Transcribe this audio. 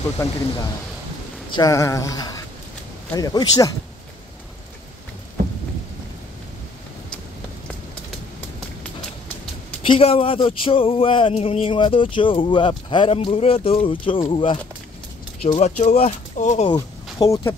돌담길입니다. 자, 달려봅시다. 비가 와도 좋아, 눈이 와도 좋아, 바람 불어도 좋아, 좋아 좋아. 오, 호우.